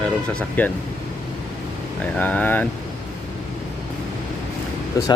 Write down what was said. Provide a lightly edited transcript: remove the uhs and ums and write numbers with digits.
Mayroong sasakyan. Ayan. Ito sa